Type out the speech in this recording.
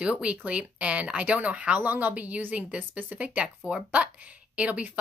Do it weekly, and I don't know how long I'll be using this specific deck for, but it'll be fun.